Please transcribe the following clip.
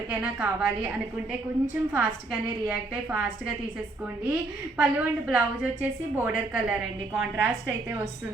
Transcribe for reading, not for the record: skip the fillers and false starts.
ఎవరికైనా కావాలి అనుకుంటే కొంచెం ఫాస్ట్గానే రియాక్ట్ అయ్యి ఫాస్ట్గా తీసేసుకోండి. పళ్ళు అండ్ బ్లౌజ్ వచ్చేసి బోర్డర్ కలర్ అండి, కాంట్రాస్ట్ అయితే వస్తుంది.